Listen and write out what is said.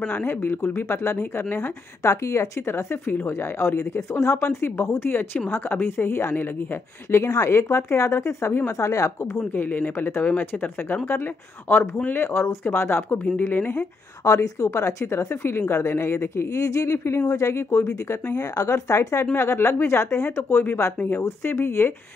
बनाने हैं, बिल्कुल भी पतला नहीं करने हैं, ताकि ये अच्छी तरह से फील हो जाए। और ये देखिए सोंधापन सी बहुत ही अच्छी महक अभी से ही आने लगी है। लेकिन हाँ, एक बात का याद रखें, सभी मसाले आपको भून के ही लेने। पहले तवे में अच्छी तरह से गर्म कर ले और भून ले, और उसके बाद आपको भिंडी लेने हैं और इसके ऊपर अच्छी तरह से फीलिंग कर देना है। ये देखिए ईजीली फीलिंग हो जाएगी, कोई भी दिक्कत नहीं है। अगर साइड साइड में अगर लग भी जाते हैं तो कोई भी बात नहीं है, उससे भी ये